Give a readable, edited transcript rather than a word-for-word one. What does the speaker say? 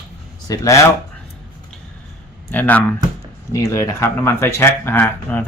เสร็จแล้ว แนะนำนี่เลยนะครับ น้ำมันไฟแช็กนะฮะน้ำมัน